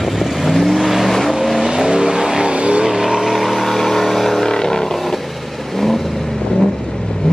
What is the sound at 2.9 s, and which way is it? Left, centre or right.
Vehicle, centre.